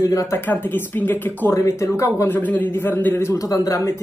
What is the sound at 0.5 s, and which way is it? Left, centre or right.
Speech, left.